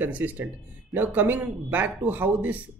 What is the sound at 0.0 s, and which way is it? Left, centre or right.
Speech, right.